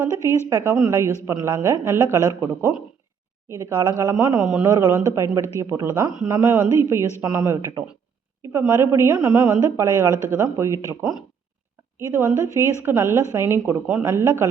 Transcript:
வந்து ஃபேஸ் பேக்காகவும் நல்லா யூஸ் பண்ணலாங்க. நல்ல கலர் கொடுக்கும். இது காலங்காலமாக நம்ம முன்னோர்கள் வந்து பயன்படுத்திய பொருள் தான். நம்ம வந்து இப்போ யூஸ் பண்ணாமல் விட்டுட்டோம். இப்போ மறுபடியும் நம்ம வந்து பழைய காலத்துக்கு தான் போய்கிட்டுருக்கோம். இது வந்து ஃபேஸ்க்கு நல்ல சைனிங் கொடுக்கும், நல்ல கலர்.